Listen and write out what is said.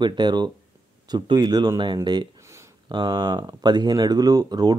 పెట్టారు. చుట్టూ ఇల్లులు ఉన్నాయండి. 15 అడుగులు రోడ్డు.